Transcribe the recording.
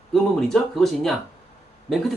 의문문이죠. 그것이 있냐? 맨 끝에.